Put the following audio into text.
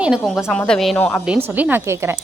எனக்கு உங்கள் சம்மதம் வேணும் அப்படின்னு சொல்லி நான் கேட்குறேன்.